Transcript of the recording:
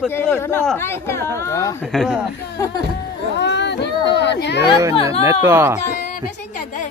Neb tuaj.